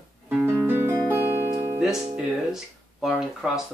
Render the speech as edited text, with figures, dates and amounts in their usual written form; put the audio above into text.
This is barring across the